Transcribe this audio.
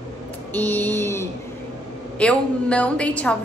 E eu não dei tchau.